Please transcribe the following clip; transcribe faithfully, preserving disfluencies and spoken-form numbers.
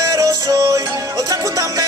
Pero soy otra puta.